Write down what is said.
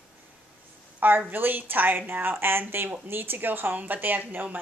Are really tired now and they need to go home, but they have no money.